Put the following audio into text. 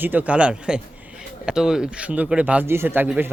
তো কালার এত সুন্দর করে ভাঁজ দিয়েছে, তাকবীর বেশ।